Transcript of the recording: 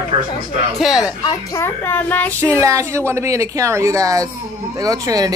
Tell it. I can't find my She lied. She just want to be in the camera, you guys. There go Trinity.